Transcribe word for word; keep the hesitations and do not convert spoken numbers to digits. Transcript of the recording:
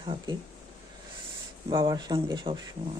থাকি বাবার সঙ্গে সবসময়।